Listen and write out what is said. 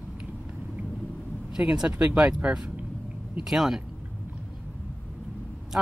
Taking such big bites, Perf. You're killing it.